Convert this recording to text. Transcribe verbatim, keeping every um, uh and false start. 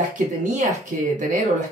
Las que tenías que tener o las